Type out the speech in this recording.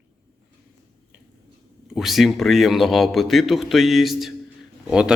Усім приємного апетиту, хто їсть. Отак.